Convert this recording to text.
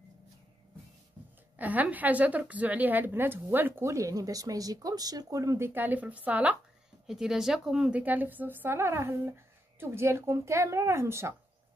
اهم حاجة تركزوا عليها البنات هو ال col، يعني باش ما يجيكمش ال col مdécalé في الفصاله، حيت الا جاكم مdécalé في الفصاله راه الثوب ديالكم كامل راه مشى.